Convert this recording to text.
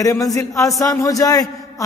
मंजिल आसान हो जाए।